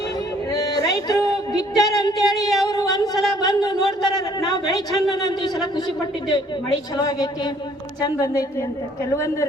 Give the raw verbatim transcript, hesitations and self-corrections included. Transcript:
ರೈತರು ಬಿತ್ತಾರ ಅಂತೇಳಿ ಅವರು ಒಂದ್ಸಲ ಬಂದು ನೋಡ್ತಾರ, ನಾವು ಬೆಳೆ ಚಂದ ಅಂತ ಈ ಸಲ ಖುಷಿ ಪಟ್ಟಿದ್ದೇವೆ, ಮಳೆ ಚಲೋ ಆಗೈತಿ, ಚಂದ ಬಂದೈತಿ ಅಂತ. ಕೆಲವೊಂದು.